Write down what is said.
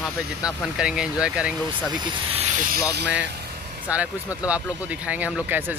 वहाँ पे जितना फन करेंगे, एंजॉय करेंगे, वो सभी कुछ इस ब्लॉग में सारा कुछ मतलब आप लोग को दिखाएंगे हम लोग कैसे।